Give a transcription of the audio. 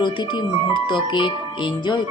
প্রতিটি মুহূর্তকে এনজয়।